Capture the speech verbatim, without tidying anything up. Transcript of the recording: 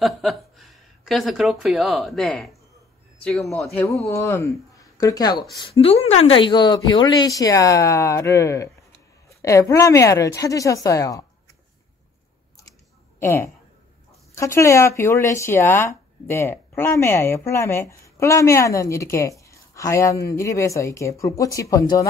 그래서 그렇고요. 네. 지금 뭐 대부분 그렇게 하고, 누군가가 이거 violacea를, 예, flammea를 찾으셨어요. 예. Cattleya violacea, 네, flammea예요. Flammea. Flammea는 이렇게 하얀 잎에서 이렇게 불꽃이 번져나.